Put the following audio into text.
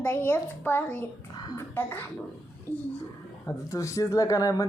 हेच पडले बुट घालून. आता तू शिजलं का नाही?